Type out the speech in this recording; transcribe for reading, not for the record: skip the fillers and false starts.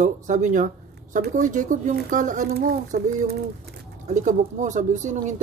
Sabi niya, sabi ko, "Oy, Jacob, yung kala ano mo," sabi yung alikabok mo, sabi ko, sinong hintay?